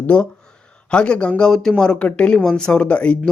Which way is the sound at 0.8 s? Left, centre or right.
Left.